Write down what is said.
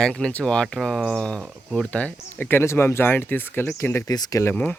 Tank నుంచి water కూడతాయి. ఇక్కడ నుంచి మేము జాయింట్ తీసుకెళ్ళి కిందకి తీసుకెళ్ళాము.